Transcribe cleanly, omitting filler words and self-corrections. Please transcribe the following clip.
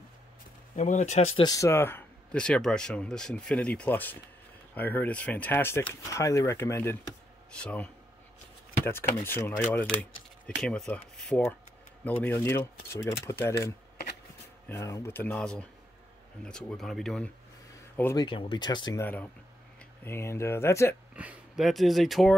And we're going to test this this airbrush soon, this InfinitiPlus. I heard it's fantastic, highly recommended. So that's coming soon. I ordered it came with a 4mm needle, so we got to put that in with the nozzle, and that's what we're going to be doing over the weekend. We'll be testing that out. And that's it. That is a tour.